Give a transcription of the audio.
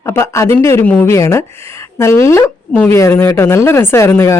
അപ്പോൾ അതിന്റെ ഒരു മൂവിയാണ്. നല്ല മൂവിയായിരുന്നു കേട്ടോ, നല്ല രസമായിരുന്നു.